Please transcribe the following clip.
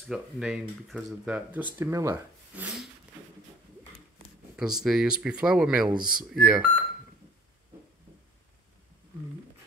Got named because of that. Dusty Miller. Because there used to be flour mills here.